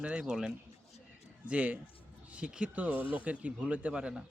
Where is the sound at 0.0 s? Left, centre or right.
Centre.